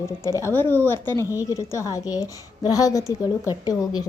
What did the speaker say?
ಇರುತ್ತದೆ. ಅವರು ವರ್ತನೆ ಹೇಗಿರುತ್ತೋ ಹಾಗೆಯೇ ಗ್ರಹಗತಿಗಳು ಕಟ್ಟಿ ಹೋಗಿರುತ್ತವೆ.